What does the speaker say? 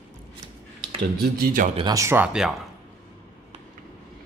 整只鸡脚给它刷掉。